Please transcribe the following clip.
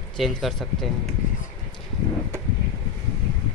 Change कर सकते हैं।